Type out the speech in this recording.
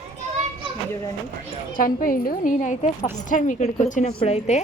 చూడండి, చనిపోయిండు. నేనైతే ఫస్ట్ టైం ఇక్కడికి వచ్చినప్పుడు అయితే.